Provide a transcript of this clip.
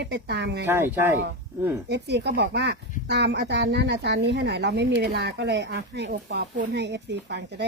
ไปตามไง ใช่ใช่ FC ก็บอกว่าตามอาจารย์นั้นอาจารย์นี้ให้หน่อยเราไม่มีเวลาก็เลยเอาให้โอปอพูดให้ FC ฟังจะได้